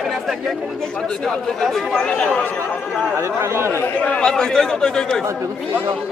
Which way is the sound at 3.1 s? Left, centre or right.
Right.